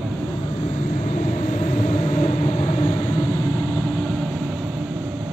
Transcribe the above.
(no speech)